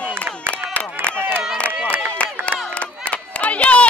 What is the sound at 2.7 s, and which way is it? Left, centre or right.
Run, left.